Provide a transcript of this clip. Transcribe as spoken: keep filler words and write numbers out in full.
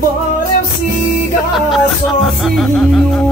Embora eu siga sozinho.